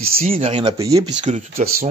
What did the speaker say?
Ici, il n'y a rien à payer puisque de toute façon,